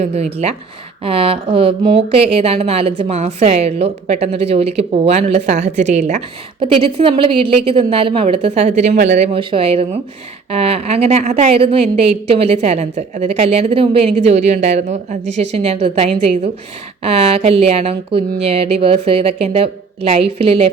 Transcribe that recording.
ഒന്നുമില്ല. മോൾക്ക് ഏതാണ്ട് 4-5 മാസമായുള്ളൂ. പെട്ടെന്നൊരു ജോലിക്ക് പോകാനുള്ള സാഹചര്യമില്ല. അപ്പോൾ തിരിച്ച് നമ്മൾ വീട്ടിലേക്ക് ചെന്നാലും അവിടുത്തെ സാഹചര്യം വളരെ മോശമായിരുന്നു. അങ്ങനെ അതായിരുന്നു എന്റെ ഏറ്റവും വലിയ ചാലഞ്ച്. അതായത് കല്യാണത്തിന് മുമ്പ് എനിക്ക് ജോലി ഉണ്ടായിരുന്നു. അതിനുശേഷം ഞാൻ റിസൈൻ ചെയ്തു. കല്യാണം, കുഞ്ഞ്, ഡിവേഴ്സ്, ഇതൊക്കെ എന്റെ ലൈഫിൽ.